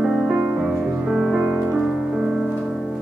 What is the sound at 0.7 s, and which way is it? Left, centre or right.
Music, centre.